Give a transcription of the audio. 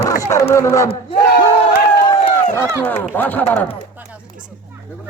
পুরস্কার নিয়ে নিলেন রাকিব, অসাধারণ।